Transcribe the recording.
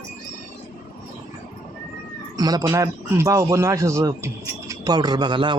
मला पण नाही भाऊ पण अशाच पावडर बघा लावा.